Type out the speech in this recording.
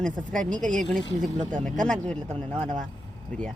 અને સબસ્ક્રાઇબ નહીં કરીએ ગણેશ મ્યુઝિક બ્લોગ, તો અમે કરી નાખજો, એટલે તમને નવા નવા વિડીયા.